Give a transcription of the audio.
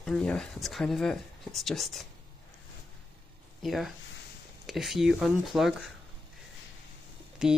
And yeah, that's kind of it. It's just, yeah, if you unplug the